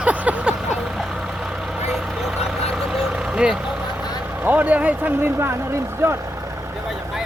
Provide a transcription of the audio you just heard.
นี่ อ๋อ เดี๋ยวให้ช่างรินมานะ รินสุดยอด เดี๋ยวว่าจะไป